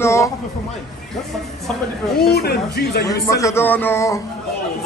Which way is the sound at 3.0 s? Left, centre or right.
Centre.